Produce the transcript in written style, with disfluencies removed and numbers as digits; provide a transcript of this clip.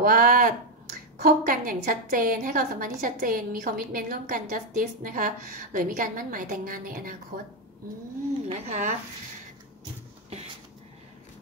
ว่า คบกันอย่างชัดเจน ให้ความสัมพันธ์ที่ชัดเจน มี commitment ร่วมกัน justice นะคะ หรือมีการมั่นหมายแต่งงานในอนาคต นะคะ